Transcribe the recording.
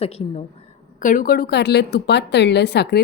सखींनो, कडू कडू कारलं तुपात तळलं, साखरेत.